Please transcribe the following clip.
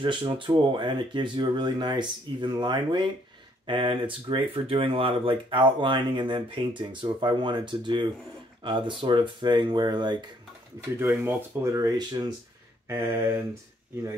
Traditional tool, and it gives you a really nice even line weight, and it's great for doing a lot of like outlining and then painting. So if I wanted to do the sort of thing where like if you're doing multiple iterations and you know